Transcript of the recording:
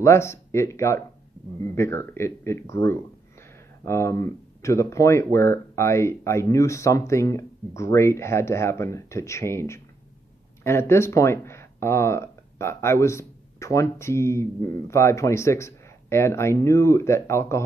Less, it got bigger. It grew to the point where I knew something great had to happen to change. And at this point, I was 25, 26, and I knew that alcohol